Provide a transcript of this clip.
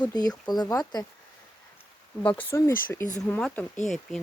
Буду їх поливати баксумішу із гуматом і епіном.